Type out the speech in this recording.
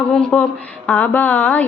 போம். அபாய.